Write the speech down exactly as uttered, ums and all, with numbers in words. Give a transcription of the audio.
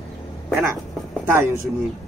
Ɛna tie nso nie.